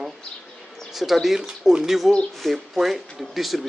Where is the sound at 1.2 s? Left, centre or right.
Centre.